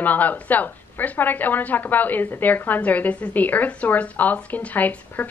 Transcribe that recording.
Them all out. So, first product I want to talk about is their cleanser. This is the Earth Sourced All Skin Types Perfect